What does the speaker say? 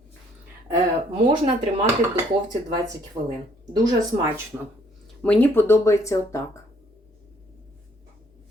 Можна тримати в духовці 20 хвилин. Дуже смачно. Мені подобається отак.